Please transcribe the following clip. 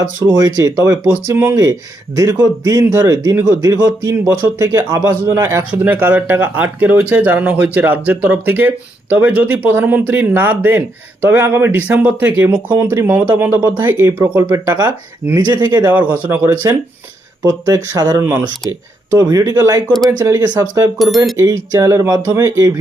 শুরু হয়েছে। তবে পশ্চিমবঙ্গে দীর্ঘদিন ধরে দীর্ঘ 3 বছর থেকে আবাস যোজনা 100 দিনের কাজের টাকা আটকে রয়েছে জানানো হয়েছে রাজ্যের তরফ থেকে। তবে যদি প্রধানমন্ত্রী না দেন, তবে আগামী ডিসেম্বর থেকে মুখ্যমন্ত্রী মমতা বন্দ্যোপাধ্যায় এই প্রকল্পের টাকা নিজে থেকে দেওয়ার ঘোষণা করেছেন প্রত্যেক সাধারণ মানুষকে। তো ভিডিওটিকে লাইক করবেন, চ্যানেলটিকে সাবস্ক্রাইব করবেন। এই চ্যানেলের মাধ্যমে এই।